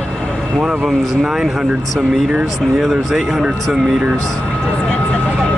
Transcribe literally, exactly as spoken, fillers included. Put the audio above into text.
One of them's nine hundred some meters and the other's eight hundred some meters.